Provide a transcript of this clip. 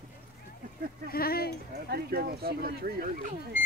Hi. I picture on top of that tree earlier.